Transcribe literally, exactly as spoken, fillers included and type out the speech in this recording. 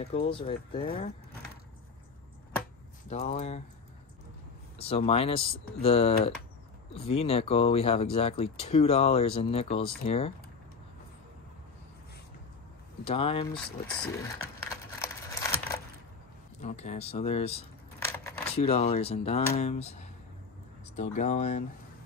Nickels right there. Dollar. So minus the V nickel, we have exactly two dollars in nickels here. Dimes, let's see. Okay, so there's two dollars in dimes. Still going.